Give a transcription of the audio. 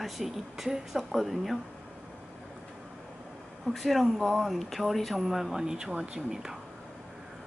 다시 이틀 썼거든요. 확실한 건 결이 정말 많이 좋아집니다.